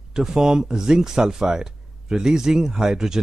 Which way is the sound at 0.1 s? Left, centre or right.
Centre.